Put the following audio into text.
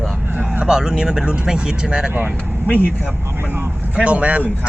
เหรอเขาบอกรุ่นนี้มันเป็นรุ่นที่ไม่ฮิตใช่ไหมแต่ก่อน ไม่ฮิตครับ มันแค่ ตรงไหม 60,000คัน